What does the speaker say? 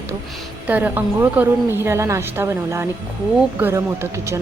तर अंघोळ करून मिहिराला नाश्ता बनवला आणि खूप गरम होतं किचन.